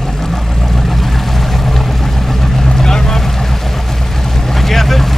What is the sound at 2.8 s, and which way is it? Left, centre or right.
Boat, centre.